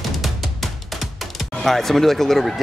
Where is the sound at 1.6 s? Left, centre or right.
Centre.